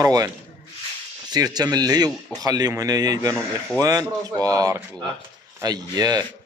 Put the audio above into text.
مروان سير تا من لهي وخليهم هنايا يبانوا الاخوان. تبارك الله. اييه.